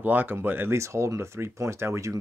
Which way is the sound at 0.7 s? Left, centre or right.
Right.